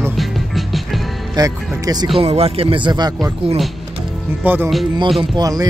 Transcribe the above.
Ecco, perché siccome qualche mese fa qualcuno in modo un po' allegro.